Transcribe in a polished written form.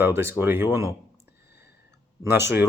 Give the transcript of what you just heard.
Одеського регіону нашої.